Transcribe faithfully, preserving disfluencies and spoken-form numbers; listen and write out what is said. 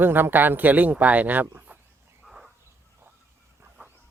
พิ่งทำการ clearing ไปนะครับ